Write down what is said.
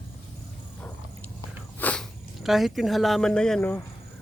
Kahit yung halaman na yan, oh.